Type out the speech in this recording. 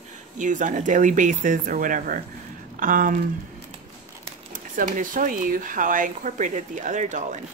use on a daily basis or whatever. So I'm going to show you how I incorporated the other doll in.